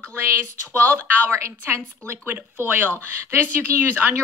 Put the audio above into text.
Glaze 12-hour intense liquid foil. This you can use on your